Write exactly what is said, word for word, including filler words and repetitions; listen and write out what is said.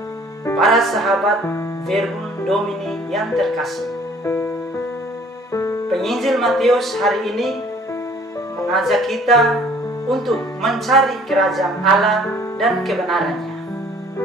Para sahabat Verbum Domini yang terkasih, Penginjil Matius hari ini mengajak kita untuk mencari kerajaan Allah dan kebenarannya.